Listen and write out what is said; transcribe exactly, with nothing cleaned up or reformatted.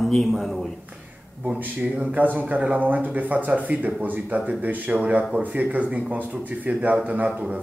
Nimănui. Bun, și în cazul în care la momentul de față ar fi depozitate deșeuri acolo, fie că din construcții, fie de altă natură,